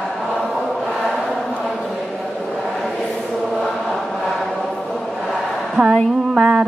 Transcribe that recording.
Thánh Maria.